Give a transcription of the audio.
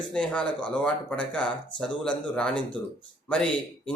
స్నేహాలకు అలవాటు పడక చదువులందు రాణింతురు. మరి.